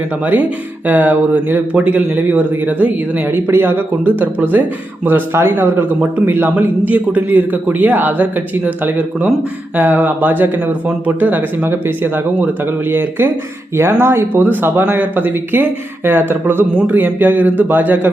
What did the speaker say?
என்ற மாதிரி ஒரு போட்டிகள் நிலவி வருகிறது. இதனை அடிப்படையாக கொண்டு தற்பொழுது முதல் ஸ்டாலின் அவர்களுக்கு மட்டும் இல்லாமல் இந்திய கூட்டணியில் இருக்கக்கூடிய அதர் கட்சியினர் தலைவருக்கும் பாஜக ஃபோன் போட்டு ரகசியமாக பேசியதாகவும் ஒரு தகவல் வெளியாக இருக்கு. ஏன்னா இப்போது சபாநாயகர் பதவிக்கு தற்பொழுது 3 எம்பியாக இருந்து பாஜக.